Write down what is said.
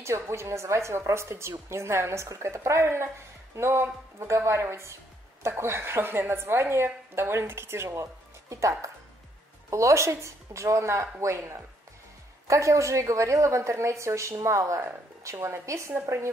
Видео будем называть его просто Дюк. Не знаю, насколько это правильно, но выговаривать такое огромное название довольно-таки тяжело. Итак, лошадь Джона Уэйна. Как я уже и говорила, в интернете очень мало чего написано про него.